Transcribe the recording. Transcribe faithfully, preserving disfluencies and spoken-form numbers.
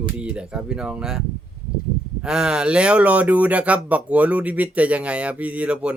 อยู่ดีแหละครับพี่น้องนะ อ่าแล้วรอดูนะครับ บักหัวลูกนิมิตจะยังไงอ่ะพี่ธีรพล